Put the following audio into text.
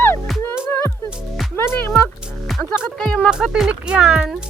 Mani, ang sakit kayo makatinik yan.